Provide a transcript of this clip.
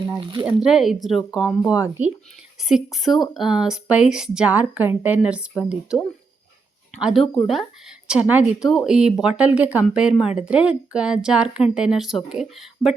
ಆಗಿ, ಅಂದರೆ ಇದ್ರ ಕಾಂಬೋ ಆಗಿ 6 Spice jar containers ಬಂದಿತ್ತು. ಅದು ಕೂಡ ಚೆನ್ನಾಗಿತ್ತು. ಈ ಬಾಟಲ್ಗೆ ಕಂಪೇರ್ ಮಾಡಿದ್ರೆ jar containers okay, but.